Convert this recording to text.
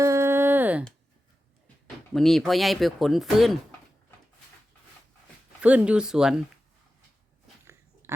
อ มื้อนี้พ่อใหญ่ไปขนฟืน ฟืนอยู่สวน